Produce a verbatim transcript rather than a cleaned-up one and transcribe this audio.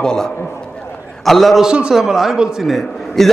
বলা। আল্লাহ রসুল সাল্লাল্লাহু আলাইহি ওয়াসাল্লাম, আমি বলছি না।